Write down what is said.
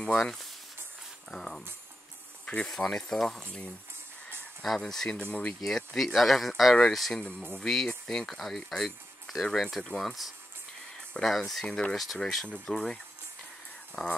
One. Pretty funny though. I mean, I haven't seen the movie yet. I already seen the movie. I think I rented once, but I haven't seen the restoration, the Blu-ray.